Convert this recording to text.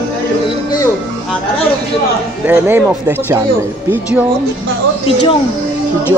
The name of the channel, Pigeon. Pijong. Pigeon.